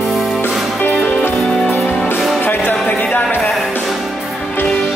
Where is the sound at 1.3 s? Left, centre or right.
Centre.